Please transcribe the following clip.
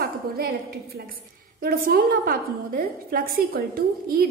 பார்க்க போகிறது electric flux. இதோட ஃபார்முலா பார்க்கும்போது flux equal to E.